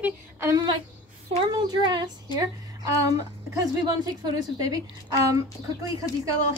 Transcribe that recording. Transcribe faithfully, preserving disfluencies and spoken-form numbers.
And I'm in my formal dress here, um, because we want to take photos with baby, um, quickly because he's got a little.